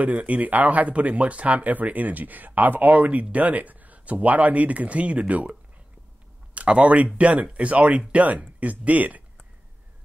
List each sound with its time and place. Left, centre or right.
0.0 s speech: right